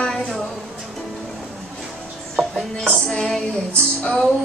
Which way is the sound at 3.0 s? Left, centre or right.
Centre.